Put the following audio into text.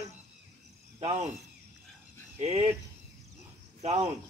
Down, 8 down.